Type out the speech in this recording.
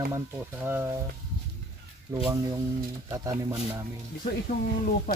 Naman po sa luwang yung tataniman namin. So itong lupa.